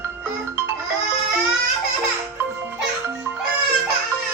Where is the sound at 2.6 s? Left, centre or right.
Centre.